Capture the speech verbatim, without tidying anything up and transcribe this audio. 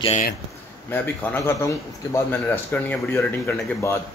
क्या है, मैं अभी खाना खाता हूँ, उसके बाद मैंने रेस्ट करनी है वीडियो एडिटिंग करने के बाद।